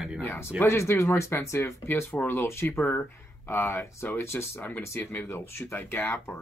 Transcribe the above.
Yeah, so PlayStation 3 was more expensive. PS4 a little cheaper. So it's just, I'm going to see if maybe they'll shoot that gap or.